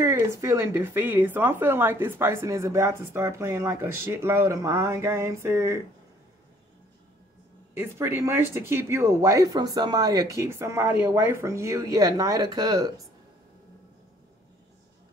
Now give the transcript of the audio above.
Is feeling defeated. So I'm feeling like this person is about to start playing like a shitload of mind games here. It's pretty much to keep you away from somebody or keep somebody away from you. Yeah, Knight of Cups.